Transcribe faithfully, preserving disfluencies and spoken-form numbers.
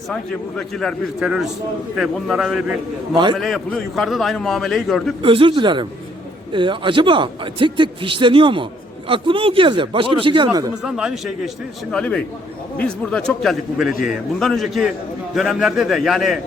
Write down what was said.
Sanki buradakiler bir terörist de bunlara öyle bir muamele yapılıyor. Yukarıda da aynı muameleyi gördük. Özür dilerim. Ee, acaba tek tek fişleniyor mu? Aklıma o geldi. Başka bir şey Doğru, bizim gelmedi. aklımızdan da aynı şey geçti. Şimdi Ali Bey, biz burada çok geldik bu belediyeye. Bundan önceki dönemlerde de yani.